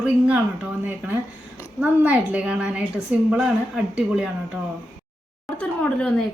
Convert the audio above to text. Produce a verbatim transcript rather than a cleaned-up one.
Ring ആണ് കേട്ടോ വന്നേക്കണേ. നന്നായിട്ടില്ലേ കാണാനായിട്ട്? സിമ്പിളാണ്, അടിപൊളിയാണ് കേട്ടോ. അടുത്തൊരു മോഡൽ വന്നേക്കണേ.